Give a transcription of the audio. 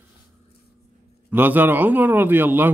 نظر عمر رضي الله.